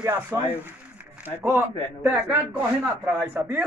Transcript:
Criação, pegado correndo atrás, sabia?